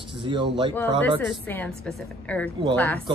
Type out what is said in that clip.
Zeolite products. This is sand specific, or glass.